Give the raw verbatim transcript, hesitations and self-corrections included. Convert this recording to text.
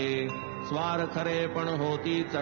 स्वार खरे पण होती.